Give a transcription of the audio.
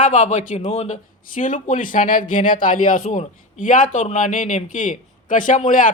याबाबतची नोंद सेलू पोलीस ठाण्यात घेण्यात आली असून या तरुणाने नेमकी कशामुळे